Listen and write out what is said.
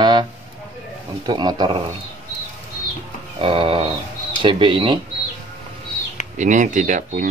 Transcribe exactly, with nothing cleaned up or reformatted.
Untuk motor eh, C B ini ini tidak punya.